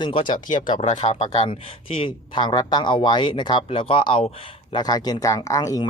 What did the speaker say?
ซึ่งก็จะเทียบกับราคาประกันที่ทางรัฐตั้งเอาไว้นะครับ แล้วก็เอาราคาเกณฑ์กลางอ้างอิง